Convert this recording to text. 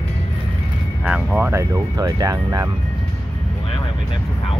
Hàng hóa đầy đủ thời trang nam, quần áo hàng Việt Nam xuất khẩu.